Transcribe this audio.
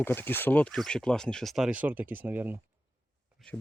Такі солодкі, взагалі класні, ще старий сорт якийсь, мабуть.